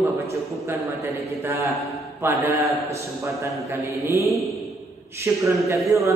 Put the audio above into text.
Bapak cukupkan materi kita pada kesempatan kali ini. Syukran katsiran.